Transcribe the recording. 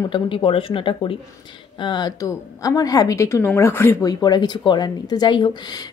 মোটামুটি পড়াশোনাটা করি। তো আমার হ্যাবিট একটু নোংরা করে বই পড়া, কিছু করার নেই। তো যাই হোক।